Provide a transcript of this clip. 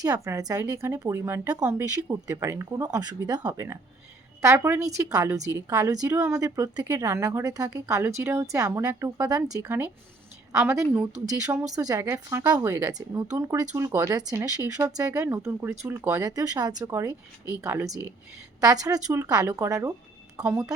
আপনারা চাইলে এখানে পরিমাণটা কম বেশি করতে পারেন, কোনো অসুবিধা হবে না। তারপরে নিচ্ছি কালো জিরে। কালো জিরেও আমাদের প্রত্যেকের রান্নাঘরে থাকে। কালো জিরা হচ্ছে এমন একটা উপাদান যেখানে আমাদের নতুন যে সমস্ত জায়গায় ফাঁকা হয়ে গেছে, নতুন করে চুল গজাচ্ছে না, সেই সব জায়গায় নতুন করে চুল গজাতেও সাহায্য করে এই কালো জিরে। তাছাড়া চুল কালো করারও ক্ষমতা।